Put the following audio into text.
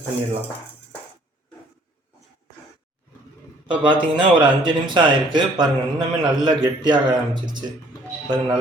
பண்ணிடலாம். இப்போ பார்த்தீங்கன்னா ஒரு 5 நிமிஷம் ஆயிருக்கு. பாருங்கள், இன்னுமே நல்லா கெட்டியாக ஆரம்பிச்சிருச்சு. பாருங்கள்.